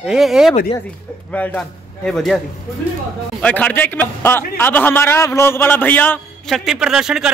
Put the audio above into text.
ایہہ ودھیا سی، well done, ایہہ ودھیا سی۔ ओए खड़ जा एक मिनट। अब हमारा व्लॉग वाला भैया शक्ति प्रदर्शन कर।